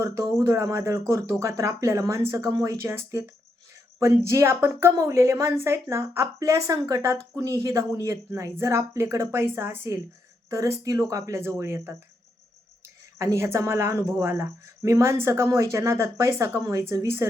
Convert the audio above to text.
करतो, उदळा मादळ करतो, का तर आपल्याला माणसं कमवायची असतात. पण जे आपण कमवलेले माणसं आहेत ना, आपल्या संकटात कुणीही धावून येत नाही. जर आपल्याकडं पैसा असेल तरच ती लोक आपल्या जवळ येतात. आणि ह्याचा मला अनुभव आला. मी माणसं कमवायच्या नादात पैसा कमवायचं विसर.